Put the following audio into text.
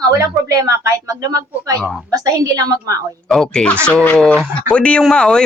Walang problema kahit magdamag po kayo. Basta hindi lang magmaoy. Okay, so pwede yung maoy.